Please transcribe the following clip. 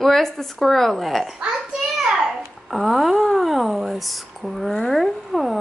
Where's the squirrel at? Right there. Oh, a squirrel.